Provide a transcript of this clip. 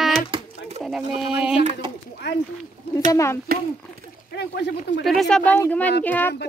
Ito na me. Unsa, ma'am? Pero sabaw man gihapon.